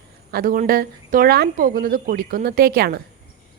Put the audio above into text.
അതുകൊണ്ട് തൊഴാൻ പോകുന്നത് കൊടിക്കുന്നത്തേക്കാണ്.